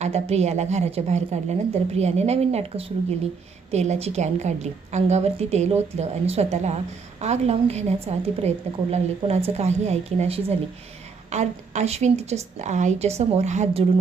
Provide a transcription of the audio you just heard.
आता प्रियाला घराच्या बाहेर काढल्यानंतर प्रियाने नवीन नाटकं सुरू केली. तेलाची कॅन काढली, अंगावरती तेल ओतलं आणि स्वतःला आग लावून घेण्याचा ती प्रयत्न करू लागली. कोणाचं काही ऐकेनाशी झाली. अश्विन तिच्या आईच्या समोर हात जोडून.